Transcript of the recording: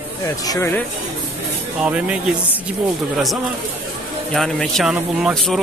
Evet, şöyle AVM gezisi gibi oldu biraz ama yani mekanı bulmak zor.